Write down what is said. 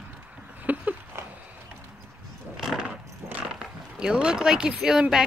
You look like you're feeling back.